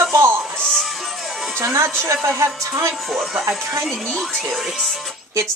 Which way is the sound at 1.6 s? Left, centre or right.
Right.